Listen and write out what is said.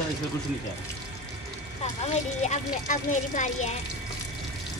इसमें कुछ नहीं किया। पापा, अब मेरी बारी है।